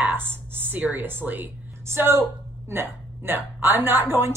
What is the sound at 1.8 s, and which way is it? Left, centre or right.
A woman's voice, right.